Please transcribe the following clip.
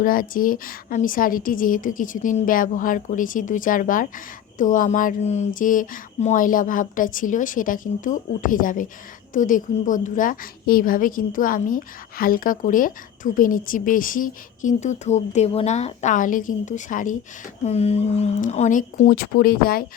যে আমি শাড়িটি যেহেতু কিছুদিন ব্যবহার করেছি দু চারবার, তো আমার যে ময়লা ভাবটা ছিল সেটা কিন্তু উঠে যাবে। তো দেখুন বন্ধুরা, এইভাবে কিন্তু আমি হালকা করে থুপে নিচ্ছি, বেশি কিন্তু থোপ দেব না, তাহলে কিন্তু শাড়ি অনেক কুঁচ পড়ে যায়।